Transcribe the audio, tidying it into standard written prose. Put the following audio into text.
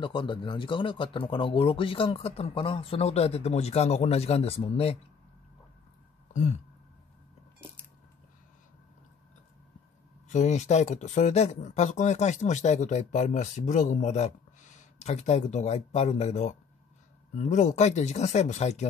だかんだで何時間ぐらいかかったのかな、5、6時間かかったのかな。そんなことやってても時間がこんな時間ですもんね。うん。それにしたいこと、それでパソコンに関してもしたいことはいっぱいありますし、ブログもまだ書きたいことがいっぱいあるんだけど、ブログ書いてる時間さえも最近は。